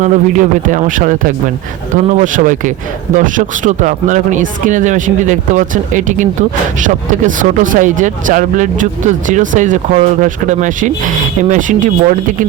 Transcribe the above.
আরও ভিডিও পেতে আমার সাথে থাকবেন। ধন্যবাদ সবাইকে। দর্শক শ্রোতা, আপনারা এখন স্ক্রিনে যে মেশিনটি দেখতে পাচ্ছেন এটি কিন্তু সবথেকে ছোট সাইজের 4 ব্লেডযুক্ত 0 সাইজের খড় ঘাস কাটা মেশিন। এই মেশিনটি বডিতে কিন্তু